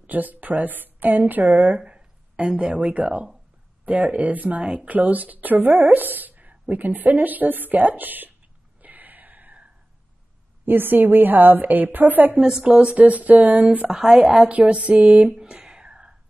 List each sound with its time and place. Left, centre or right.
0.0 s a woman's voice: right
1.9 s a sound: right
2.6 s a woman's voice: right
8.8 s a sound: right
10.6 s a woman's voice: right
12.6 s a woman's voice: right